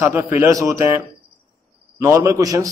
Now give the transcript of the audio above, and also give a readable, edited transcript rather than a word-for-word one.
साथ में फिलर्स होते हैं, नॉर्मल क्वेश्चंस।